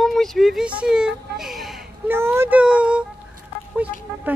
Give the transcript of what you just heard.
Olmuş bebişim? Ne oldu? Uy, ben.